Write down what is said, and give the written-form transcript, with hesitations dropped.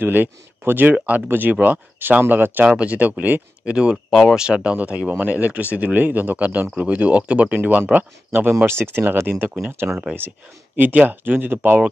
Etu hoile phojir 8 baji para sham laga 4 baji tak hoile etu power shutdown toh thakibo, mane electricity hoile etu khan toh cut down kuribo. Etu October 21 para November 16 laga din tak koina janibole pai ase. Etia juntu etu power.